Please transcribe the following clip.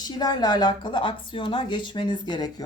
Şeylerle alakalı aksiyona geçmeniz gerekiyor.